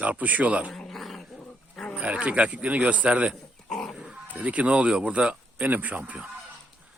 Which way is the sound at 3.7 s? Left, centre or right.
Centre.